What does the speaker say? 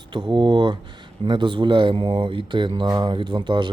Того не дозволяємо йти на відвантаження.